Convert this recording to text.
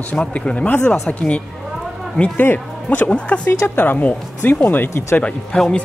閉まってくるので、まずは先に見て、もしお腹空いちゃったらもう瑞芳の駅行っちゃえばいっぱいお店。